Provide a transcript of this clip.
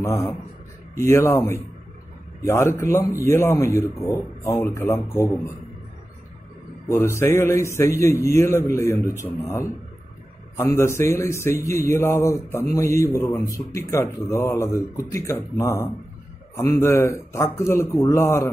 இயலாமை. யாருக்கெல்லாம் இயலாமை இருக்கோ அவங்களுக்கெல்லாம் கோபம் வரும். ஒரு செயலை செய்ய இயலவில்லை என்று சொன்னால் அந்த செயலை செய்ய இயலாத தன்மையை ஒருவன் சுட்டி காட்டுறதோ அல்லது குத்தி காட்டினா அந்த தாக்குதலுக்கு உள்ளார.